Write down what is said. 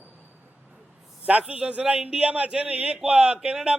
સાસુ સસરા ઇન્ડિયામાં છે ને એક કેનેડામાં.